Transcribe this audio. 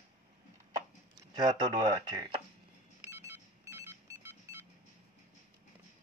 1 2 cek.